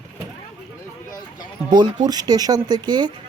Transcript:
Bolpur station থেকে।